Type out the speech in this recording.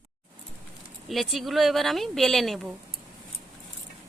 লেচিগুলো এবার আমি বেলে নেব।